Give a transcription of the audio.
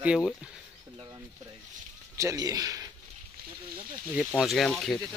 किए हुए। चलिए ये पहुंच गए हम खेत।